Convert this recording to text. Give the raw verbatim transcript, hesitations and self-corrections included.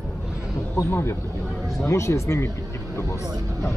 Ну, погнав я тоді. Може, я з ними під'їду до вас.